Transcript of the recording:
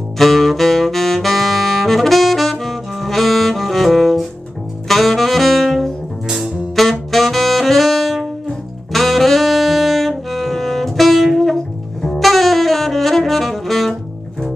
(no speech)